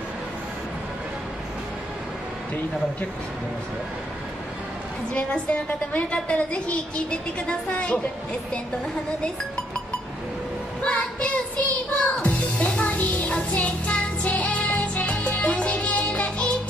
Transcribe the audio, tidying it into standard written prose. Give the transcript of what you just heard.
って言いながら結構進んでますよ。はじめましての方もよかったらぜひ聴いてってください。クエステントの花です。 One, two, three, four。メモリーを check and check。何気ない。